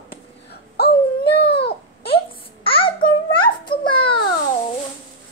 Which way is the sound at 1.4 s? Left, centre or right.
Left.